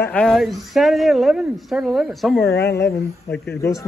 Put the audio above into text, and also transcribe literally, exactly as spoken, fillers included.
Uh, is it Saturday at eleven? Start at eleven? Somewhere around eleven. Like it goes from.